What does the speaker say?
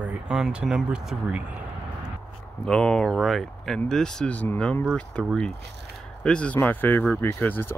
Alright, on to number 3. Alright, and this is number 3. This is my favorite because it's